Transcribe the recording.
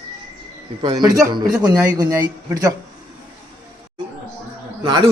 ഇപ്പൊ അതിനെ പിടിച്ചോ പിടിച്ചോ, കുഞ്ഞായി കുഞ്ഞായി പിടിച്ചോ. നാല്.